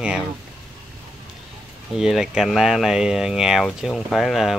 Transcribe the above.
Ngào. Như vậy là cà na này ngào chứ không phải là.